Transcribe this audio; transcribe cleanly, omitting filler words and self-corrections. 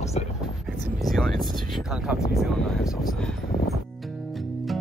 Serve. It's a New Zealand institution. Can't come to New Zealand and not have soft serve.